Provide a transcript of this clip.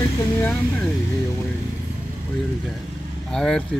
Tenía hambre, dije yo, voy a ir a ver si.